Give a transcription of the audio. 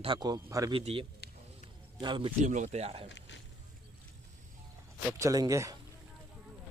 गड्ढा को भर भी दिए। यहाँ पे मिट्टी हम लोग तैयार है, तो अब चलेंगे।